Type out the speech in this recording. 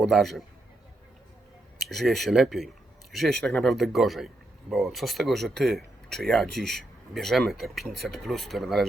Włodarzy. Żyje się lepiej, żyje się tak naprawdę gorzej, bo co z tego, że ty czy ja dziś bierzemy te 500 plus, które należy.